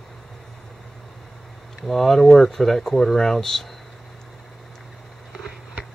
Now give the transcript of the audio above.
A lot of work for that quarter ounce.